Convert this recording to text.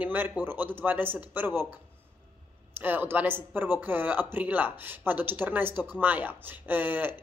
Merkur od 21. Aprila pa do 14. Maja.